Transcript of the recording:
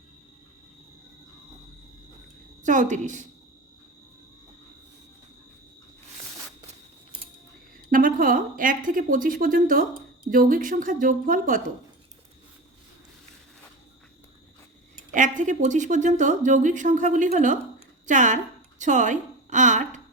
34। Number খ, 1 থেকে 25 পর্যন্ত যৌগিক সংখ্যার যোগফল কত? 1 থেকে 25 পর্যন্ত যৌগিক সংখ্যাগুলি হল 4, 6, 8।